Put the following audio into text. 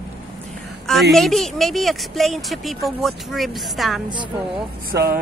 Maybe explain to people what RIB stands for. So